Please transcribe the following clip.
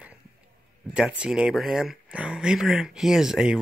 Death Scene Abraham. No, Abraham. He is a